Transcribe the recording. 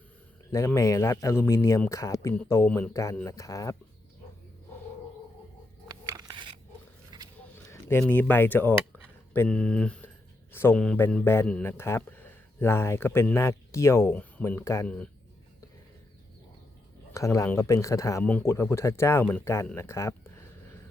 และแหม่รัดอลูมิเนียมขาปิ่นโตเหมือนกันนะครับ เล่มนี้ใบจะออกเป็น ทรงแบนๆนะครับ ลายก็เป็นหน้าเกี้ยวเหมือนกัน ข้างหลังก็เป็นคาถามงกุฎพระพุทธเจ้าเหมือนกันนะครับ